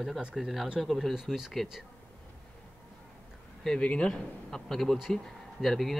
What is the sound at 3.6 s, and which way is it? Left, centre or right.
Speech, centre.